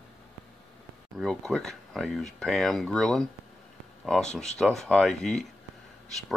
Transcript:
Real quick, I use Pam Grillin. Awesome stuff, high heat. Spray.